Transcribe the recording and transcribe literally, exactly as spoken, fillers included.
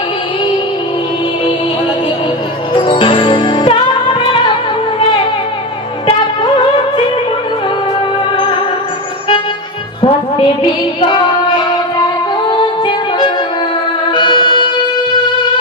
ତତେ ବି।